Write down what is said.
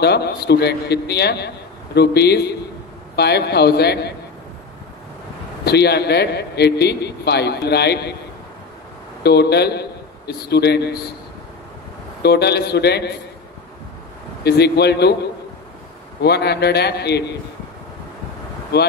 The student कितनी है? Rupees 5385. Right, total students, total students is equal to 108.